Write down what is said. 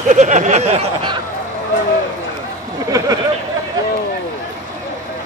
Whoa.